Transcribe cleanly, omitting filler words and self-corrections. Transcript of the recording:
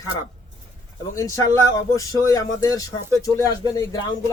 খারাপ। এবং ইনশাল্লাহ অবশ্যই আমাদের শপে চলে আসবেন। এই গ্রাউন্ডগুলো।